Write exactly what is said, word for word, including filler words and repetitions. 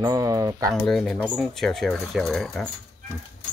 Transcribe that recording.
Nó căng lên thì nó cũng xèo xèo xèo xèo đấy đó.